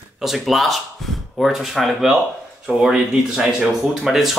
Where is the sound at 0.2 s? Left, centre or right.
Centre.